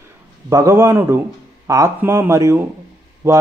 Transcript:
భగవానుడు ఆత్మ మరియు.